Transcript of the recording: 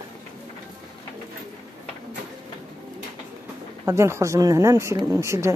غادي نخرج من هنا نمشي.